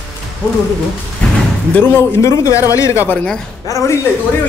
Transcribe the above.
இந்த ரூமுக்கு வேற வழி இருக்கா பாருங்க. வேற வழி இல்ல, இது ஒரே.